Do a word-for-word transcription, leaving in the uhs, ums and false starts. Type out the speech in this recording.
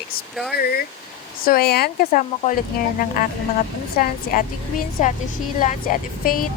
Explorer. So ayan, kasama ko ulit ngayon ng aking mga pinsan, si Ate Queen, si Ate Sheila, si Ate Faith.